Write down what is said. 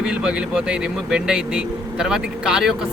వీలు పగిలిపోతాయి, rim bend అయిద్ది. తర్వాత కారు యొక్క